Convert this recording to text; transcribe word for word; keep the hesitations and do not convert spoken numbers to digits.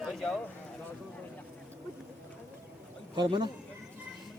Hermano.